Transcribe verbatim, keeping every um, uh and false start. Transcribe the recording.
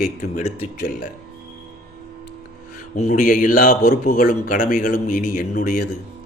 எடுத்துச் செல்ல. உன்னுடைய எல்லா பொறுப்புகளும் கடமைகளும் இனி என்னுடையது.